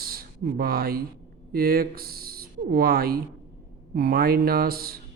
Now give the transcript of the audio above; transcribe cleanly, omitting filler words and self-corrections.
By x y minus.